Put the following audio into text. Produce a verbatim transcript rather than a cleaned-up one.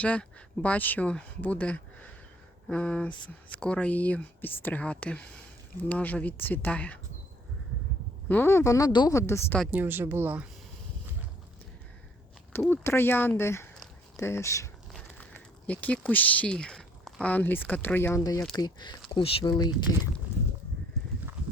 Вже бачу, буде е, скоро її підстригати. Вона вже відцвітає. Ну, вона довго достатньо вже була. Тут троянди теж. Які кущі. А англійська троянда, який кущ великий.